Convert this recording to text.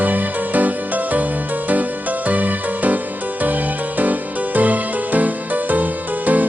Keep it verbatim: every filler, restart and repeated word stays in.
(no speech)